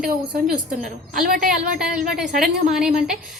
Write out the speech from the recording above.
కూర్చొని చూస్తున్నారు. అలవాటై అలవాటై అలవాటై సడన్గా మానేయమంటే.